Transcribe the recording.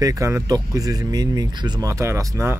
Kopeykanı 900 min 1200 manata arasına.